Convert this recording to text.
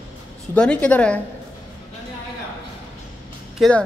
सुदानी किधर है? किधर?